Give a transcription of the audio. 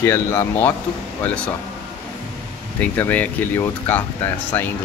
Aqui é a moto, olha só. Tem também aquele outro carro que tá saindo.